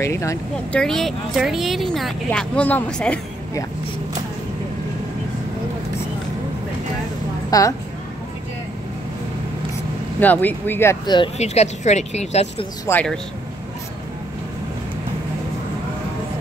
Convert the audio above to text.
89. Yeah, Dirty 89. Yeah, what Mama said. Yeah. Huh? No, we got the, she's got the shredded cheese. That's for the sliders.